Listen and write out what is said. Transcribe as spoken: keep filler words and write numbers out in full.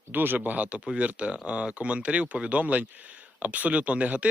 Дуже багато, повірте, е, коментарів, повідомлень абсолютно негативних.